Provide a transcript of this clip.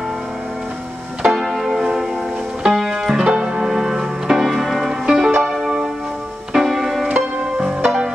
(no speech)